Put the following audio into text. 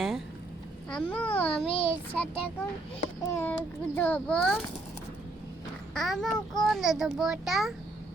আম্মু, আমি এর সাথে এখন ধোবো। আম্মু, কোন ধোবো ওটা?